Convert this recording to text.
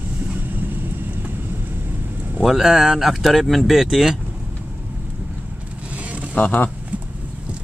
والآن أقترب من بيتي. أها.